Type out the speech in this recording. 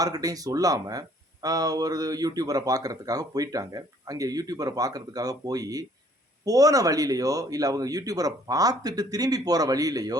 யாருக்கிட்டையும் சொல்லாம ஒரு யூடியூபரை பார்க்கறதுக்காக போயிட்டாங்க. அங்கே யூடியூபரை பார்க்கறதுக்காக போய் போன வழியிலையோ இல்லை அவங்க யூடியூபரை பார்த்துட்டு திரும்பி போற வழியிலையோ.